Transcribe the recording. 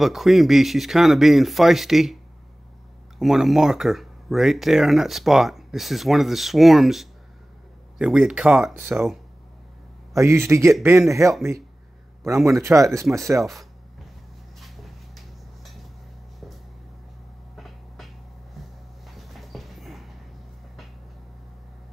A queen bee, she's kind of being feisty. I'm going to mark her right there in that spot. This is one of the swarms that we had caught, so I usually get Ben to help me, but I'm going to try it this myself.